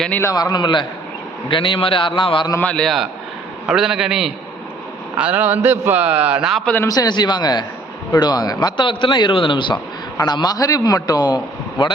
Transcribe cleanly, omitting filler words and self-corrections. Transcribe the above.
கனிலாம் வரணுமில்ல, கனி மாதிரி யாரெல்லாம் வரணுமா இல்லையா? அப்படி தானே கனி? அதனால் வந்து இப்போ 40 நிமிஷம் என்ன செய்வாங்க, விடுவாங்க. மற்ற வக்தெல்லாம் 20 நிமிஷம். ஆனால் மகரிப் மட்டும்.